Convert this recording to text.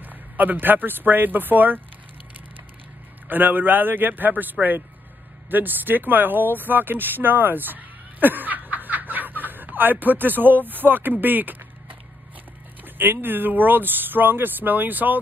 I've been pepper sprayed before, and I would rather get pepper sprayed than stick my whole fucking schnoz. I put this whole fucking beak into the world's strongest smelling salt.